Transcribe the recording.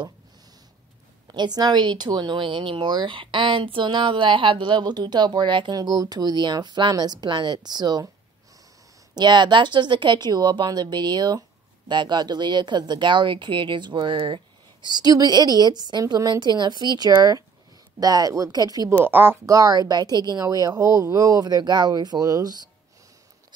It's not really too annoying anymore. And so now that I have the level 2 teleport, I can go to the Flamis planet. So yeah, that's just to catch you up on the video that got deleted because the gallery creators were stupid idiots implementing a feature that would catch people off guard by taking away a whole row of their gallery photos.